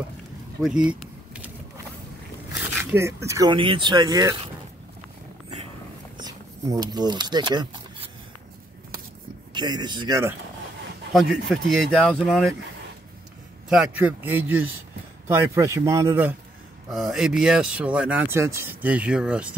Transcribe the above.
With heat. Okay, let's go on the inside here. Move the little sticker. Okay, this has got 158,000 on it. Tach trip gauges, tire pressure monitor, ABS, all that nonsense. There's your